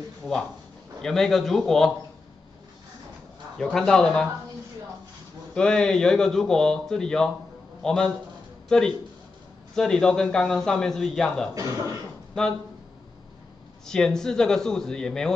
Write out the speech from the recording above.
好吧？有没有一个如果？有看到了吗？对，有一个如果，这里哦，我们这里都跟刚刚上面是不是一样的？那显示这个数值也没问。